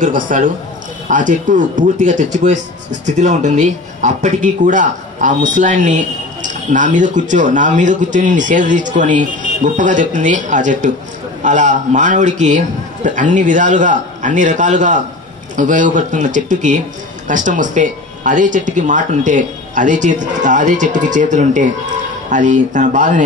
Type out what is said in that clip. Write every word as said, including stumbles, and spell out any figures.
దగ్గరకు వస్తాడు. ఆ చెట్టు పూర్తిగా చచ్చిపోయే స్థితిలో ఉంటుంది. అప్పటికీ కూడా ఆ ముసలాయన్ని నా మీద కూర్చో, నా మీద కూర్చొని నీ సేద తీర్చుకొని గొప్పగా చెప్తుంది ఆ చెట్టు. అలా మానవుడికి అన్ని విధాలుగా అన్ని రకాలుగా ఉపయోగపడుతున్న చెట్టుకి కష్టం వస్తే, అదే చెట్టుకి మాట ఉంటే, అదే చేతి అదే చెట్టుకి చేతులుంటే అది తన బాధని.